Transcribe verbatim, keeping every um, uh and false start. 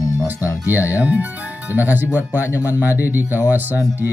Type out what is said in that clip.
Nostalgia ya. Terima kasih buat Pak Nyoman Made di kawasan.